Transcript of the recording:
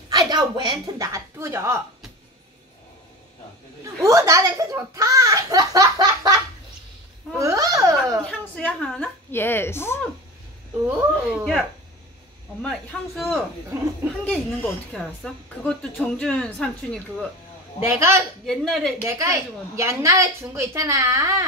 아, 나 왠지 나쁘죠. 오, 나 냄새 좋다. 오. 향수야, 하나? Yes. 오. 야, 엄마 향수 한 개 있는 거 어떻게 알았어? 그것도 정준 삼촌이 그거 내가 옛날에 내가 사준 거. 옛날에 준 거 있잖아.